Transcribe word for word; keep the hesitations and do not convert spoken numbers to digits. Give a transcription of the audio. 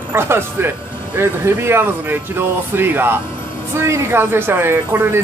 あ、失礼。えっと、ヘビーアームズのね、機動スリーが、ついに完成したね。これね、